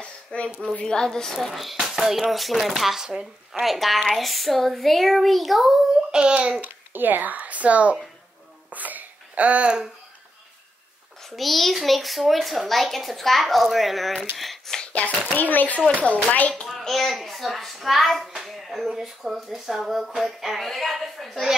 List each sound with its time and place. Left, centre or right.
0.0 s a sound: left
0.8 s speech: centre
1.8 s music: centre
2.3 s a child's voice: centre
3.6 s a child's voice: centre
6.1 s a child's voice: centre
6.6 s speech: right
8.7 s babbling: right
11.2 s a child's voice: centre
14.3 s a sound: centre
15.3 s a woman's voice: left
16.8 s a child's voice: centre